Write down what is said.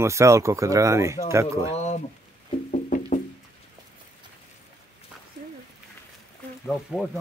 Salko kod Rame, tako je. Da upoznamo.